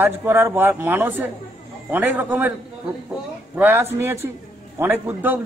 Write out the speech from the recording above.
কাজ করার মানসে অনেক রকমের প্রয়াস নিয়েছি, অনেক উদ্যোগ।